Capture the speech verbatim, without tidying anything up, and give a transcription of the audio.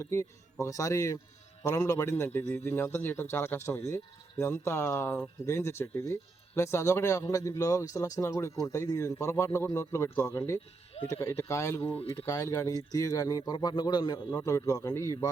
ఒకసారి పొలంలో పడిందంటే ఇది దీన్ని అంతం చేయడం చాలా కష్టం. ఇది ఇదంతా డేంజర్ చెట్టు ఇది. ప్లస్ అదొకటే కాకుండా దీంట్లో విష లక్షణాలు కూడా ఎక్కువ ఉంటాయి. ఇది పొరపాటున కూడా నోట్లో పెట్టుకోకండి. ఇటు ఇటు కాయలు ఇటు కాయలు కానీ తీగ కానీ పొరపాటున కూడా నోట్లో పెట్టుకోకండి. ఈ.